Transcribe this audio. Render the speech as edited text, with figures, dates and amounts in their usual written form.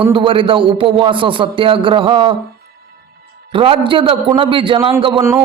ಮುಂದುವರಿದ ಉಪವಾಸ ಸತ್ಯಾಗ್ರಹ. ರಾಜ್ಯದ ಕುಣಬಿ ಜನಾಂಗವನ್ನು